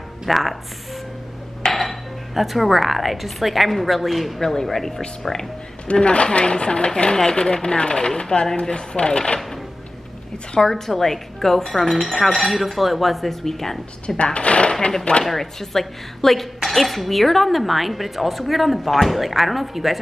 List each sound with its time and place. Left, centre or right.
0.3 s speech: centre
1.7 s dishes: centre
4.4 s speech: centre
5.9 s speech: left
10.7 s speech: centre
14.0 s speech: left
15.2 s speech: centre